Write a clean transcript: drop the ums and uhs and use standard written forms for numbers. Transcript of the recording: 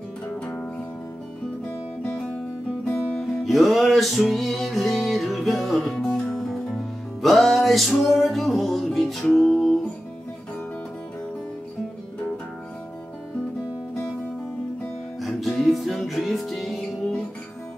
You're a sweet little girl, but I swear you won't be true. I'm drifting, drifting.